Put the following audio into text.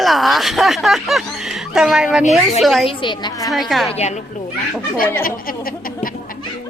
เหรอ ทำไมวันนี้สวย พิเศษนะคะ ใช่ค่ะ ไม่เชื่ออย่าลบหลู่นะ โอ้โห